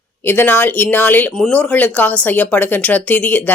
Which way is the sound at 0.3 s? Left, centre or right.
Left.